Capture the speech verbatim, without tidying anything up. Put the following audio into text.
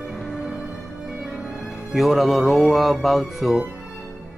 ビオラの lower bouts を。